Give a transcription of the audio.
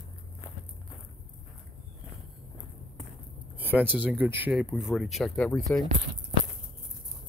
Fence is in good shape. We've already checked everything.